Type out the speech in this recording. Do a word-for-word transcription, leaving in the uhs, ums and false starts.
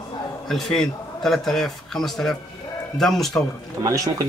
ألفين، تلات آلاف، خمسة آلاف، ده مستورد. طب معلش ممكن.